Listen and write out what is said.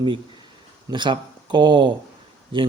มิก นะครับ ก็ ยัง